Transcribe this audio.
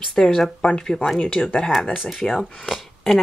There's a bunch of people on YouTube that have this, I feel. And